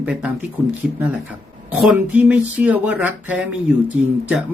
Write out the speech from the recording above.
ไปตามที่คุณคิดนั่นแหละครับ คนที่ไม่เชื่อว่ารักแท้มีอยู่จริงจะ